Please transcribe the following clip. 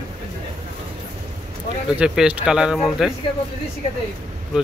এটা হচ্ছে পেস্ট কালারের মধ্যে।